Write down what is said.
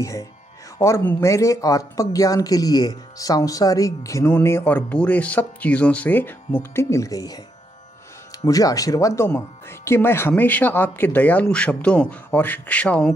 है और मेरे आत्मज्ञान के लिए सांसारिक घिनौने और बुरे सब चीज़ों से मुक्ति मिल गई है। मुझे आशीर्वाद दो माँ कि मैं हमेशा आपके दयालु शब्दों और शिक्षाओं।